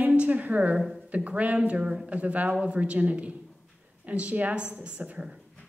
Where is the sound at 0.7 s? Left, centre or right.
Centre.